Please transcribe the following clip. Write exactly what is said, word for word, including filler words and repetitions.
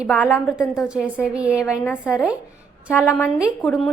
ఈ బాలామృతంతో చేసేవి ఏవైనా సరే చాలామంది కుడుము.